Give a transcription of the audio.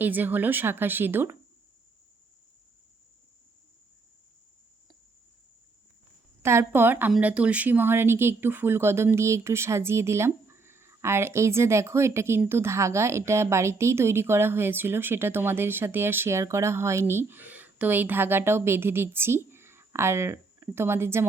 এই যে হলো শাখা সিঁদুর। তারপর আমরা তুলসী মহারানীকে একটু ফুল কদম দিয়ে একটু সাজিয়ে দিলাম। আর এই যে দেখো, এটা কিন্তু ধাগা, এটা বাড়িতেই তৈরি করা হয়েছিল, সেটা তোমাদের সাথে আর শেয়ার করা হয়নি। তো এই ধাগাটাও বেঁধে দিচ্ছি। আর তোমাদের যা